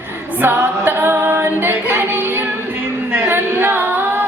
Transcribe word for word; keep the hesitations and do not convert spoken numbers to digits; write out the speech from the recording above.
സാത്താന്റെ കെണിയിൽ നിന്നെല്ലാം.